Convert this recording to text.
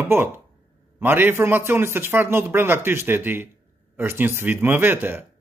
Botë. Marrja e informacionit se çfarë ndodh brenda këtij shteti është një sfidë më vete.